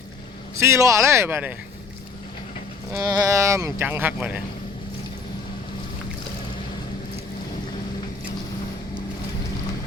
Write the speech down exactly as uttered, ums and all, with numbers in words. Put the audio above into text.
สี่ล้อเลยบัดนี้ เอิ่มจังคักบัดนี้